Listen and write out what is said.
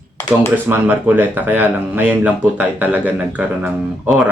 Congressman Marcoleta. Kaya lang ngayon lang po tayo talaga nagkaroon ng oras.